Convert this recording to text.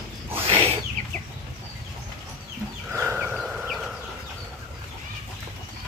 (no speech)